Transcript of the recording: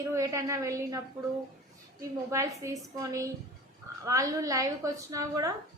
మీరు ఎటైనా వెళ్ళినప్పుడు మీ మొబైల్స్ తీసుకొని వాళ్ళు లైవ్కి వచ్చినా కూడా.